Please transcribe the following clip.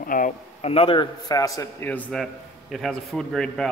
Another facet is that it has a food grade